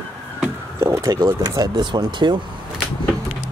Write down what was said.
So we'll take a look inside this one too.